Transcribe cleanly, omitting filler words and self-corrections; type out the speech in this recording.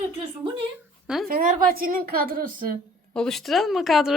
Ötüyorsun bu ne? Fenerbahçe'nin kadrosu. Oluşturalım mı kadro?